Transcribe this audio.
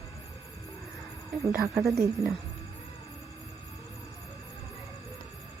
ঢাকাটা দিয়ে দিলাম।